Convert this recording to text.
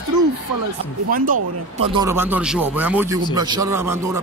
Truffolo, 'o pandoro. Pandoro, pandoro ci vuole, mia moglie con bracciale una pandora.